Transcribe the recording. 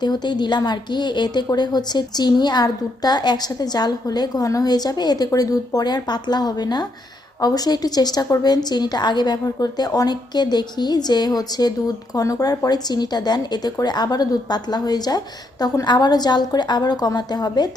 হতেই দিলাম আর কি। এতে করে হচ্ছে চিনি আর দুধটা একসাথে জাল হলে ঘন হয়ে যাবে, এতে করে দুধ পরে আর পাতলা হবে না। অবশ্যই একটু চেষ্টা করবেন চিনিটা আগে ব্যবহার করতে। অনেককে দেখি যে হচ্ছে দুধ ঘন করার পরে চিনিটা দেন, এতে করে আবারও দুধ পাতলা হয়ে যায়, তখন আবারও জাল করে আবারও কমাতে হবে।